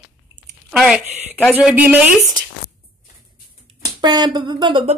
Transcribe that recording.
Alright, guys ready to be amazed?